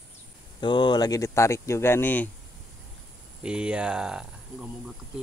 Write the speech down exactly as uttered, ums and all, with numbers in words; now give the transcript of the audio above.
Tuh lagi ditarik juga nih. Iya. Moga-moga.